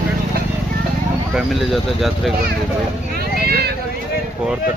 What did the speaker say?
Family ಜೊತೆ ಜಾತ್ರೆಗೆ ಬಂದಿದ್ವಿ. ಫೋರ್ತ್.